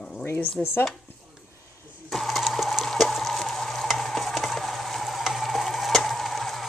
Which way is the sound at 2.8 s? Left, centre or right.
Centre.